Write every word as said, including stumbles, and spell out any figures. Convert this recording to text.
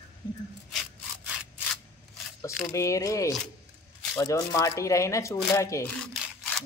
तो सुबेरे और जौन माटी रही ना चूल्हा के।